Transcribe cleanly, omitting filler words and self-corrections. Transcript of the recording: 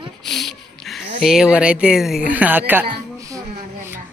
ఎవరైతే అక్క.